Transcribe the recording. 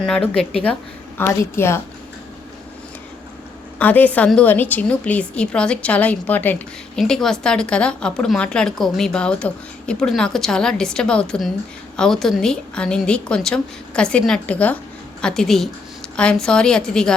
అన్నాడు గట్టిగా ఆదిత్య. అదే సందు అని చిన్ను ప్లీజ్, ఈ ప్రాజెక్ట్ చాలా ఇంపార్టెంట్. ఇంటికి వస్తాడు కదా, అప్పుడు మాట్లాడుకో మీ బావతో. ఇప్పుడు నాకు చాలా డిస్టర్బ్ అవుతుంది అనింది కొంచెం కసిరినట్టుగా అతిథి. I'm sorry అతిథి.